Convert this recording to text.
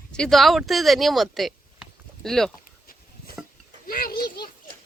સીધો આઉટ થઈ જાય ને એમ જ તે. લ્યો.